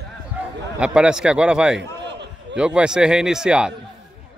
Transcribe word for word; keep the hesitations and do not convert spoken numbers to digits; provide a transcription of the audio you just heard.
Mas parece que agora vai. O jogo vai ser reiniciado.